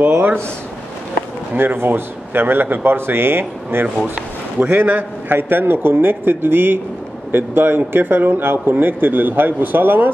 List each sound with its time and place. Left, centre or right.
0.1 s speech: right
1.6 s a man's voice: right